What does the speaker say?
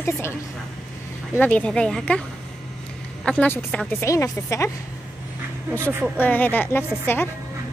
90. الأبيض هذايا هكا 12.99 نفس السعر. نشوفوا هذا نفس السعر.